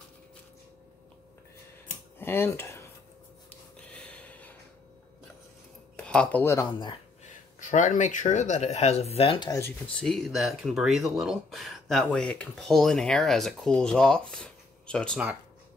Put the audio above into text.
And pop a lid on there. Try to make sure that it has a vent, as you can see, that can breathe a little. That way it can pull in air as it cools off, so it's not